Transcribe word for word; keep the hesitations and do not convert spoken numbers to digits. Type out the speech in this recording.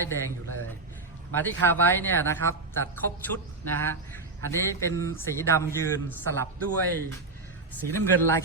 แดงอยู่เลย มาที่คาไบเนี่ยนะครับ จัดครบชุดนะฮะ อันนี้เป็นสีดำยืนสลับด้วย สีน้ำเงินลาย